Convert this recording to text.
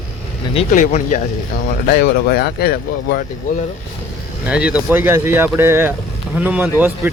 ને નીકળી પણ ગયા છે. અમારા ડ્રાઈવર ભાઈ હાંકે છે બાટી બોલેરો. ને હજી તો પહોંચ્યા છીએ આપણે હનુમંત હોસ્પિટલ.